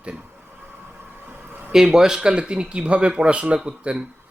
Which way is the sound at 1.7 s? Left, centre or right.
Centre.